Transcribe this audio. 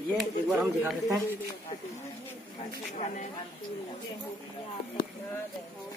ये एक बार हम दिखा देते हैं।